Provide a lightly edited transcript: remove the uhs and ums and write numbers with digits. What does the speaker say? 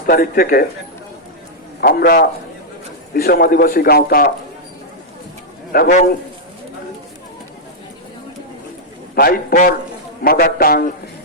তারিখ থেকে আমরা দিশম আদিবাসী গাঁওতা এবং fight for mother tongue.